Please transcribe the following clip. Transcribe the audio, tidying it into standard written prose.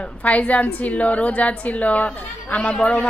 ফাইজান ছিল, রোজা ছিল, আমার বড়।